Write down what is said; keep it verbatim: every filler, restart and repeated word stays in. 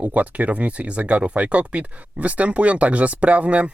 układ kierownicy i zegarów iCockpit, występują także sprawne,